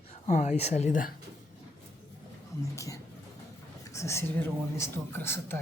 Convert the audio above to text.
А, і соліда. Вон які. Засервірований стол, красота.